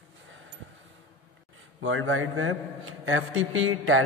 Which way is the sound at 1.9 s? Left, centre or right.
Right.